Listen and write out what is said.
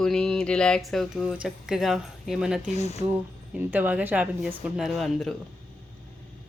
Relax అవుతూ చక్కగా ఏమైనా తింటూ ఎంత బాగా షాపింగ్ చేసుకుంటున్నారు అందరూ.